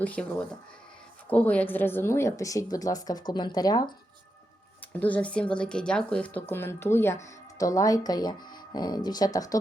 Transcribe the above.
Духів рода. В кого як зрезонує, пишіть, будь ласка, в коментарях. Дуже всім велике дякую, хто коментує, хто лайкає. Дівчата, хто